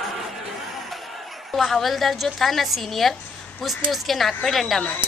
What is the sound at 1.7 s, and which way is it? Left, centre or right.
A woman's voice, centre.